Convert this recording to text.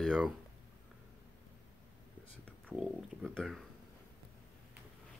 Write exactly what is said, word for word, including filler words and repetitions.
You see the pool a little bit there.